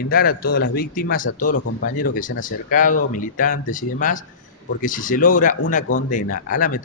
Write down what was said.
Brindar a todas las víctimas, a todos los compañeros que se han acercado, militantes y demás, porque si se logra una condena a la